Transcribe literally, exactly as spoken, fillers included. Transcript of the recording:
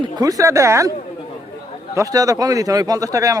খুচরা দেন, দশ টাকা তো কমই দিচ্ছেন, ওই পঞ্চাশ টাকায়।